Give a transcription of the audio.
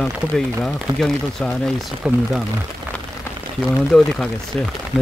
코백이가 구경이도 저 안에 있을 겁니다. 아마 비 오는데 어디 가겠어요.